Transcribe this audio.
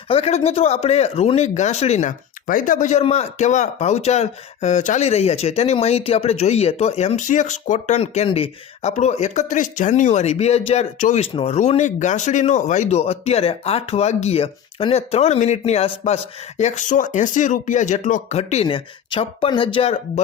હવે ખેડૂત મિત્રો, આપણે રૂની ગાંસડીના વાયદા બજારમાં કેવા ભાવચાલ ચાલી રહ્યા છે તેની માહિતી આપણે જોઈએ તો MCX cotton candy આપણો 31 જાન્યુઆરી 2024નો રૂની ગાંસડીનો વાયદો અત્યારે 8 વાગ્યે અને 3 મિનિટની આસપાસ 180 રૂપિયા જેટલો ઘટીને 56,000.